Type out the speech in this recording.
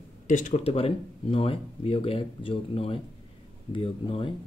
Test করতে পারেন। 9 বিয়োগ 1 যোগ 9 বিয়োগ 9।